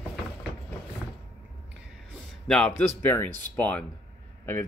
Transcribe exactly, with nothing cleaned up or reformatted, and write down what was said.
Now, if this bearing spun, I mean, if